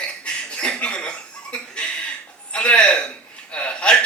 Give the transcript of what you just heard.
ನಿಮ್ಗೂ. ಅಂದ್ರೆ ಹರ್ಟ್.